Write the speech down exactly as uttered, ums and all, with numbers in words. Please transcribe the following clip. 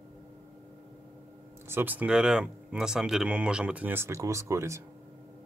Собственно говоря, на самом деле мы можем это несколько ускорить.